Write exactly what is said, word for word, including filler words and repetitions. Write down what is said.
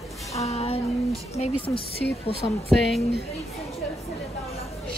And maybe some soup or something.